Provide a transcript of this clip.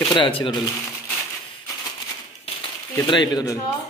କେତେଟା ଅଛି ଟୋଟାଲ? କେତେଟା ଇପି ଟୋଟାଲ?